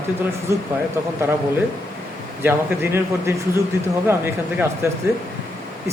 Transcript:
দলে সুযোগ পায়, তখন তারা বলে যে আমাকে দিনের পর দিন সুযোগ দিতে হবে, আমি এখান থেকে আস্তে আস্তে।